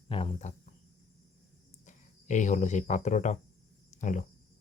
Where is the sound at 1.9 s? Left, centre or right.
Left.